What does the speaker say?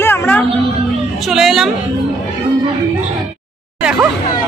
আমরা চলে এলাম, দেখো।